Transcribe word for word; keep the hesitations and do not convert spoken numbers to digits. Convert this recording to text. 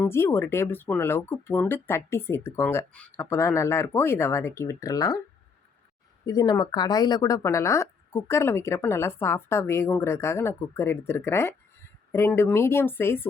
இஞ்சி, ஒரு table spoon அளவுக்கு பூண்டு தட்டி சேர்த்துக்கோங்க. அப்போ தான் நல்லாயிருக்கும். இதை வதக்கி விட்டுறலாம். இது நம்ம கடாயில் கூட பண்ணலாம். குக்கரில் வைக்கிறப்ப நல்லா சாஃப்டாக வேகுங்கிறதுக்காக நான் குக்கர் எடுத்துருக்கிறேன். ரெண்டு மீடியம் சைஸ்.